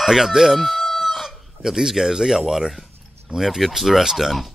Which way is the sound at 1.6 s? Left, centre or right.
Centre.